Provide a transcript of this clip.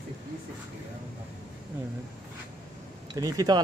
10-20 ปีแล้วครับ อืม ทีนี้พี่ต้อง